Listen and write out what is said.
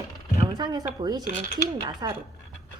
영상에서 보이시는 긴 나사로.